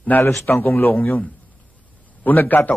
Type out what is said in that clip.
Nalusutan kong lokong yun. Kung nagkataon,